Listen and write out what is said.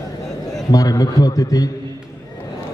हमारे मुख्य अतिथि।